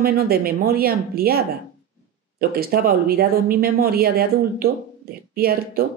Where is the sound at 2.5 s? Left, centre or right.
Right.